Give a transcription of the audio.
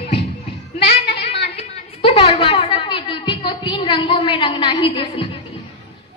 मैं नहीं मानती फेसबुक और व्हाट्सएप के डीपी को तीन रंगों में रंगना ही देशभक्ति।